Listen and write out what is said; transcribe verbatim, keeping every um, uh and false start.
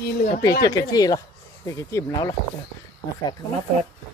ปีเจือกเกจี้เหรอเจือกเกจี้มันแล้วเหรอ มาแฝดมาแฝด.